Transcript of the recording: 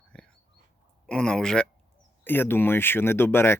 Вона вже, я думаю, що не добере.